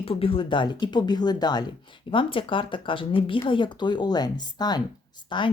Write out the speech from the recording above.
І побігли далі, і побігли далі. І вам ця карта каже: не бігай, як той олень, стань, стань.